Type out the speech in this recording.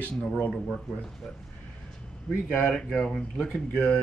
In the world to work with, but we got it going, looking good.